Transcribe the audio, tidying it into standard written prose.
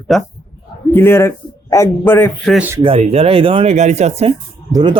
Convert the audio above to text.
Clear, একবারে fresh গাড়ি। যারা এই ধরনের গাড়ি চাচ্ছেন দ্রুত।